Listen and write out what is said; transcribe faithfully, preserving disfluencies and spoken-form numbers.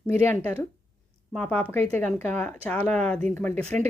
మీరే అంటారు. మా పాపకైతే కనుక చాలా దీనికి మళ్ళీ డిఫరెంట్.